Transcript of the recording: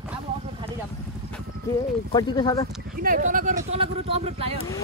अब अफरोड थालिराम। के कतिको छ त? किन तल गएर तल गएर त अफरोड लाग्यो।